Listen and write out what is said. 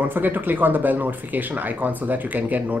Don't forget to click on the bell notification icon so that you can get notified.